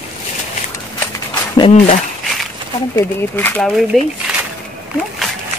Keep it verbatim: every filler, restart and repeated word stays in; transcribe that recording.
Ganda. Parang pwede ito flower base. No?